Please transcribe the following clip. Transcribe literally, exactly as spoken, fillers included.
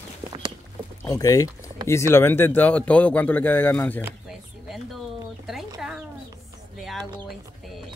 Ok. Y si lo vende todo, todo, ¿cuánto le queda de ganancia? Pues si vendo treinta, le hago este.